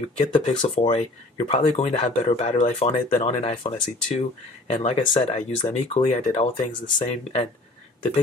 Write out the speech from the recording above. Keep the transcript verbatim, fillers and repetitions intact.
You get the Pixel four A, you're probably going to have better battery life on it than on an iPhone S E two. And like I said, I use them equally. I did all things the same, and the